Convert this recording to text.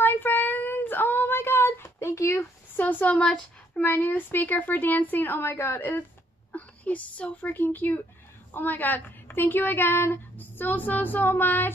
Friends, oh my god, thank you so, so much for my new speaker for dancing. Oh my god, he's so freaking cute. Oh my god, thank you again so, so, so much.